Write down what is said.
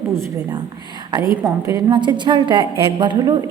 বুঝবে না। আর এই পমফ্রেট মাছের ঝালটা একবার হলেও।